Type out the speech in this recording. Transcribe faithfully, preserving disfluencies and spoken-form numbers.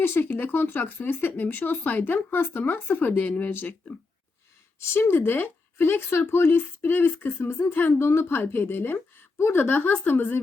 Bir şekilde kontraksiyon hissetmemiş olsaydım hastama sıfır değerini verecektim. Şimdi de flexor pollicis brevis kasımızın tendonunu palpe edelim. Burada da hastamızın